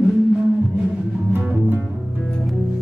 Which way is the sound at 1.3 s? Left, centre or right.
Right.